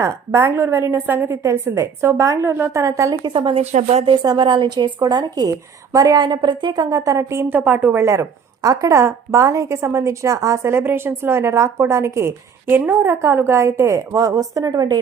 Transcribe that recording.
బెంగళూరు వెళ్ళిన సంగతి తెలిసిందే. సో బెంగళూరులో తన తల్లికి సంబంధించిన బర్త్డే సంబరాలను చేసుకోవడానికి మరి ఆయన ప్రత్యేకంగా తన టీంతో పాటు వెళ్లారు. అక్కడ బాలయ్యకి సంబంధించిన ఆ సెలబ్రేషన్స్లో ఆయన రాకపోవడానికి ఎన్నో రకాలుగా అయితే వస్తున్నటువంటి.